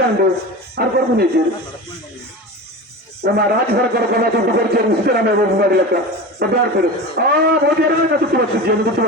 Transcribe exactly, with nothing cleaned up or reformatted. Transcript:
ಆರು ಕೊರ್ಪುನಿ. ನಮ್ಮ ರಾಜ್ಯ ಸರ್ಕಾರ ದುಡ್ಡು ಕೊಡ್ತೀವಿ, ಸಿದ್ದರಾಮಯ್ಯ ಮಾಡಿ ಲೆಕ್ಕ ಬಡ್ಡಾಡ್ತಾರೆ. ಆ ಮೋದಿಯರ ದುಡ್ಡು ಬರ್ತಿದ್ದೆ, ದುಡ್ಡು.